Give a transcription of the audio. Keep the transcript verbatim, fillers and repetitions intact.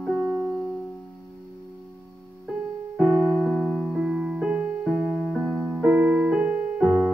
(no speech)